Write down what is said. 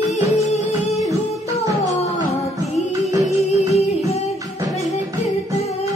हूँ तो आती है महक।